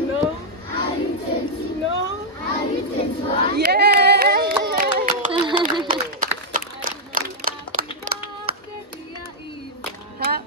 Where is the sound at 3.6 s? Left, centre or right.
Right.